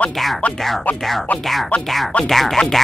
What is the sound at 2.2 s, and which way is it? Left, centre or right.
Speech, centre.